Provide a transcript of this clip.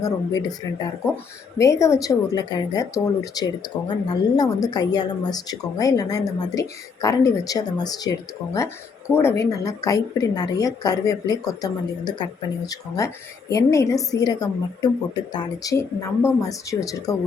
ரொம்ப டிஃப்ரெண்ட்டாக இருக்கும். வேக வச்ச உருளைக்கிழங்கை தோல் உரித்து எடுத்துக்கோங்க. நல்லா வந்து கையால் மசிச்சுக்கோங்க. இல்லைனா இந்த மாதிரி கரண்டி வச்சு அதை மசிச்சு எடுத்துக்கோங்க. கூடவே நல்லா கைப்பிடி நிறைய கருவேப்பிலை, கொத்தமல்லி வந்து கட் பண்ணி வச்சுக்கோங்க. எண்ணெயில் சீரகம் மட்டும் போட்டு தாளித்து நம்ம மசிச்சு வச்சுருக்க.